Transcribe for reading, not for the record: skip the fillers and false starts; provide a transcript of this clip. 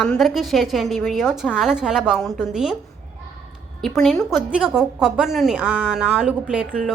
అందరికీ షేర్ చేయండి ఈ వీడియో, చాలా చాలా బాగుంటుంది. ఇప్పుడు నేను కొద్దిగా కొబ్బరి నూనె 4 ప్లేట్లలో.